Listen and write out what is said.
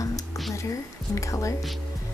Glitter in color.